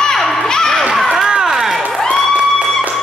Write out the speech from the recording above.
Oh my God!